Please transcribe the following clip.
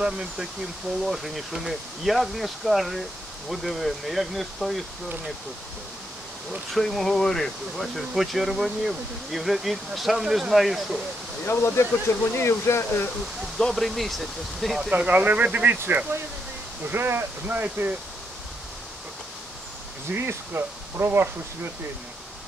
Самим таким положенні, що не як не скаже, буде видно, як не з тої сторони, то з тої. От що йому говорити, бачиш, почервонів і вже і сам не знає що. Я, владико, червонію вже добрий місяць, розумієте? Так, але ви дивіться, вже, знаєте, звістка про вашу святиню.